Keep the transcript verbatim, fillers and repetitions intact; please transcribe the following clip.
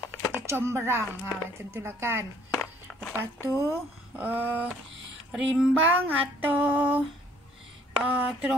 Kecombrang, ha, macam tu lah kan. Lepas tu uh, rimbang atau uh, terung.